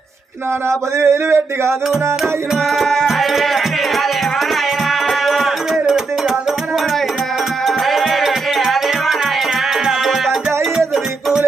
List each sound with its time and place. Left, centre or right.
0.7 s a sound: right
2.7 s music: centre
7.9 s music: centre
10.8 s music: centre